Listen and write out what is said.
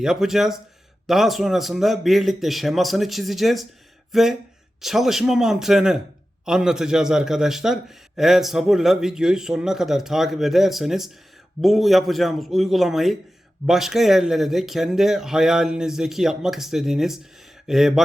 Yapacağız. Daha sonrasında birlikte şemasını çizeceğiz ve çalışma mantığını anlatacağız arkadaşlar. Eğer sabırla videoyu sonuna kadar takip ederseniz bu yapacağımız uygulamayı başka yerlere de kendi hayalinizdeki yapmak istediğiniz